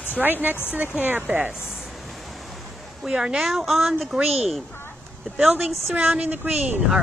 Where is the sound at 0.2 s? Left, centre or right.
Right.